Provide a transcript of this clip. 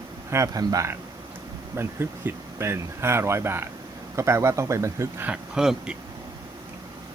5,000 บาท บันทึกผิดเป็น 500 บาท ก็แปลว่าต้องไปบันทึกหักเพิ่มอีก